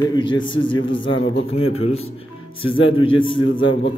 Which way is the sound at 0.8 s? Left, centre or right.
Left.